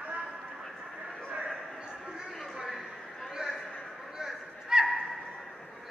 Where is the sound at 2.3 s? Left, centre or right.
Centre.